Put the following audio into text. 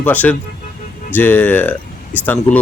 পাশের যে স্থানগুলো।